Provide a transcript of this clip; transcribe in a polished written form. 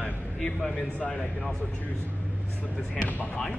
If I'm inside, I can also choose to slip this hand behind.